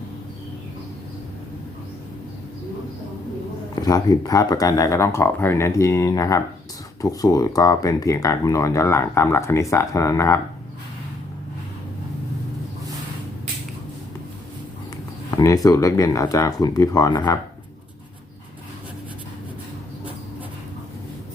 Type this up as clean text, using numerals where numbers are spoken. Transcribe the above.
ถ้าผิดพลาดประการใดก็ต้องขออภัยในที่นี้นะครับ ทุกสูตรก็เป็นเพียงการคำนวณย้อนหลังตามหลักคณิตศาสตร์เท่านั้นนะครับ อันนี้สูตรเลขเด่นอาจารย์ขุนพิพรนะครับ